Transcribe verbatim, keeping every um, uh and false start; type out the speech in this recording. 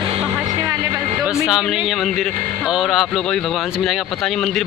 पहुंचने वाले बस दो बस सामने ही है मंदिर। हाँ। और आप लोगों को भी भगवान से मिलाएंगे। पता नहीं मंदिर।